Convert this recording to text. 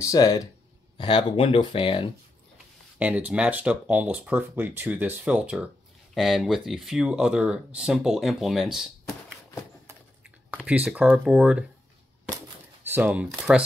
Said, I have a window fan and it's matched up almost perfectly to this filter. And with a few other simple implements, a piece of cardboard, some press